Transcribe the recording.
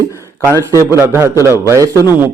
Constable అభ్యర్థుల వయసును.